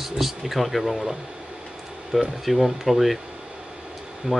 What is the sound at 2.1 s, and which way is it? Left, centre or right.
Speech, centre.